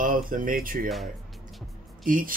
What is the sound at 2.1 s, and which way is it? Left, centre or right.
Speech, right.